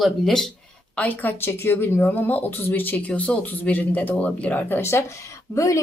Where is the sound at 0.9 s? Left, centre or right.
Centre.